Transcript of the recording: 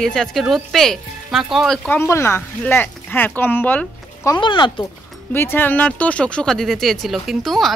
দিয়েছে আজকে রোদ পেয়ে মা কম্বল না, হ্যাঁ কম্বল, কম্বল না তো বিছানার তোষক শুকা দিতে চেয়েছিল, কিন্তু।